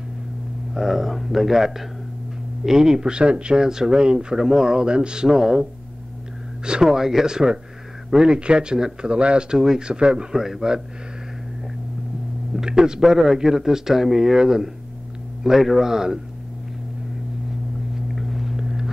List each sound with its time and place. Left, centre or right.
0.7 s speech: centre; by 9.6 s right
9.6 s speech: centre
9.8 s speech: right
10.3 s speech: centre
12.5 s speech: centre
17.9 s vehicle: centre